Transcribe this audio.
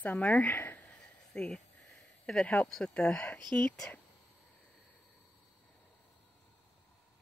Summer. See if it helps with the heat.